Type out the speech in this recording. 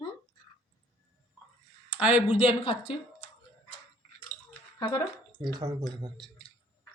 আর এই বুঝে আমি খাচ্ছি, খা করো। আমি পরে খাচ্ছি।